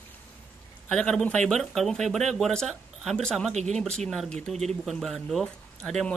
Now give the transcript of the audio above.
Ada carbon fiber, carbon fibernya gue rasa hampir sama kayak gini, bersinar gitu, jadi bukan bahan doff. Ada yang